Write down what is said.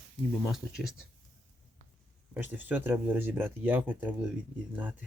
Ніби масло чисте. Бачите, все треба було розібрати, якорь треба було від'єднати.